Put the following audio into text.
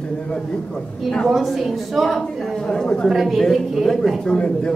Il buon senso prevede che, ecco,